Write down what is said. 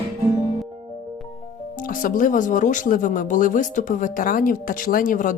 Особливо зворушливими були виступи ветеранів та членів родин.